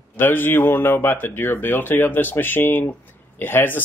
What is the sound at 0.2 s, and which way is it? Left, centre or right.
Speech, left.